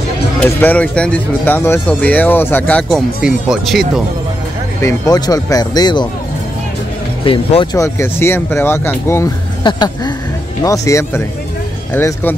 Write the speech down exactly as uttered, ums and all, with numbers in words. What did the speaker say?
Espero estén disfrutando estos videos acá con Pimpochito. Pimpocho el perdido. Pimpocho el que siempre va a Cancún. No siempre. Él es con